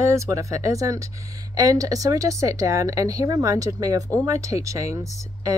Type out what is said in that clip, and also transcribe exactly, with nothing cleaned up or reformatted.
Is? What if it isn't? And so we just sat down and he reminded me of all my teachings.